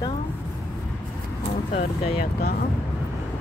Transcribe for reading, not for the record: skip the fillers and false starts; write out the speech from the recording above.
Vamos a ver qué hay acá.